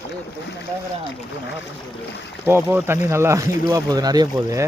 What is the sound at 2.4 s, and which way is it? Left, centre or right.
Speech, centre.